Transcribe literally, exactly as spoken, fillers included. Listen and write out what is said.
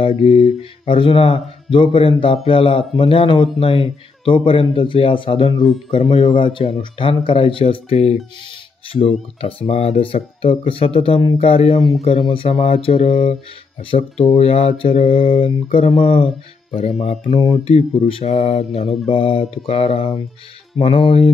लागे. अर्जुना, जोपर्यंत आपल्याला आत्मज्ञान होत नाही तोपर्यंतच या साधनरूप कर्मयोगाचे अनुष्ठान करायचे असते. श्लोक. तस्माद सक्त सततं कार्यं कर्म समाचर असक्तो याचरन् कर्म परमाप्नोति पुरुषा. ज्ञानोबा तुकाराम. म्हणून.